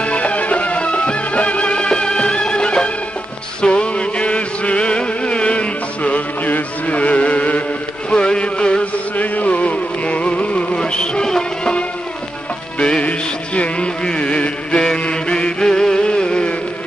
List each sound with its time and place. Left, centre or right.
0.0 s music: left
8.1 s music: left
9.1 s music: left
10.8 s music: left
12.7 s music: left